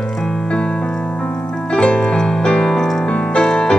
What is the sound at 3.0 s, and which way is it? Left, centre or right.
Piano, left.